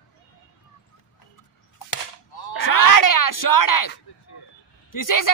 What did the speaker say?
Shot है यार, shot है किसी से।